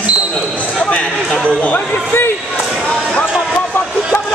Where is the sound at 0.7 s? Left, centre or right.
Left.